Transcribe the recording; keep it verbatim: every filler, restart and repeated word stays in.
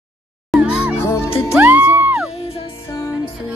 Hope the D J plays our song.